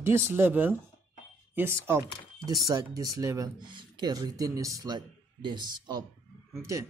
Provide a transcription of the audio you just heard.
This level is up, this side, this level, okay, written is like this up, okay.